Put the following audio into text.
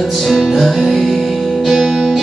Tonight.